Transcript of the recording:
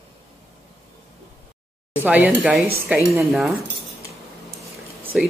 So, ayan guys, kainan na. So,